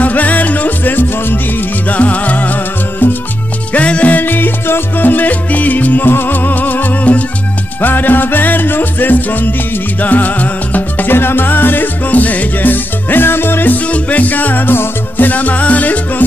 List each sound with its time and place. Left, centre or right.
0.0 s music: left
1.9 s music: left
3.7 s music: left
4.1 s music: left
6.0 s music: left
7.8 s music: left
11.1 s music: left
13.8 s music: left